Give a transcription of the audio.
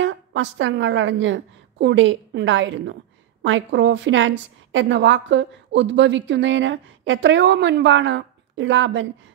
വസ്ത്രങ്ങളണിഞ്ഞ് കൂടെ ഉണ്ടായിരുന്നു. Micro finance എന്ന വാക്ക് ഉദ്ഭവിക്കുന്നതിന് എത്രയോ മുൻപാണ് ഇളാബൻ.